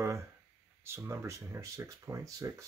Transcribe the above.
some numbers in here, 6.6.